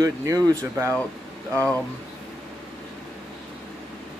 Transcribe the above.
Good news about